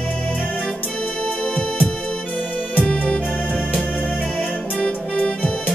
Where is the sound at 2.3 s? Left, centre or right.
Left.